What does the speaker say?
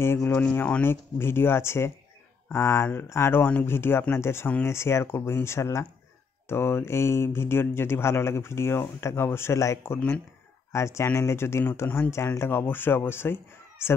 এগুলো নিয়ে অনেক ভিডিও আছে, আর আরও অনেক ভিডিও আপনাদের সঙ্গে শেয়ার করবো ইনশাল্লাহ। তো এই ভিডিও যদি ভালো লাগে ভিডিওটাকে অবশ্যই লাইক করবেন, আর চ্যানেলে যদি নতুন হন চ্যানেলটাকে অবশ্যই অবশ্যই।